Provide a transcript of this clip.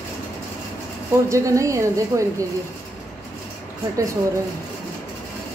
और जगह नहीं है ना, देखो इनके लिए खट्टे सो रहे हैं।